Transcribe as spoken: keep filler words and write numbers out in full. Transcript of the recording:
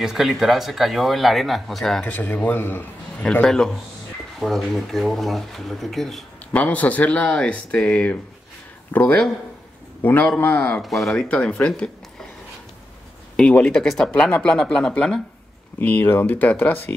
Y es que literal se cayó en la arena, o sea... Que se llevó el, el, el pelo. pelo. Ahora dime qué horma es la que quieres. Vamos a hacerla, este, rodeo. Una horma cuadradita de enfrente. Igualita que esta, plana, plana, plana, plana. Y redondita de atrás. Y